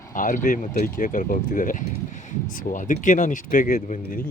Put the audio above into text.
RBI ಮತ್ತು IKEA ಕರ್ಕೊ ಹೋಗ್ತಿದ್ದಾರೆ. ಸೊ ಅದಕ್ಕೆ ನಾನು ಇಷ್ಟು ಬೇಗ ಎದ್ದು ಬಂದಿದ್ದೀನಿ.